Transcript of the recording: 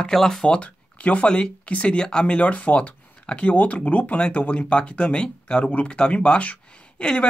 Aquela foto que eu falei que seria a melhor foto. Aqui outro grupo, né? Então eu vou limpar aqui também, era o grupo que estava embaixo. E ele vai